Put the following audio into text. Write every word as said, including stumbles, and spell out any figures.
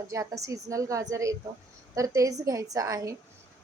जे आता सीजनल गाजर येतं तर तेच घ्यायचं आहे.